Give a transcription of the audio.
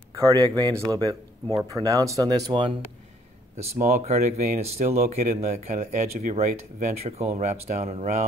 Cardiac vein is a little bit more pronounced on this one. The small cardiac vein is still located in the kind of edge of your right ventricle and wraps down and around.